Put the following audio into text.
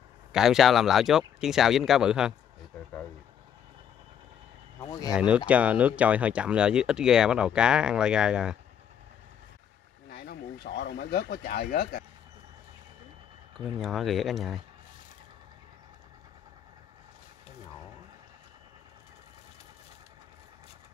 Cại hôm sau làm lại chốt, chuyến sau dính cá bự hơn. Từ từ. Không có ghe. Này nước trôi hơi chậm rồi, dưới ít ghe bắt đầu cá ăn lại gai là. Cái này nó mù sọ rồi mới rớt quá trời rớt à. Có em nhỏ kìa cả nhà. Cái nhỏ.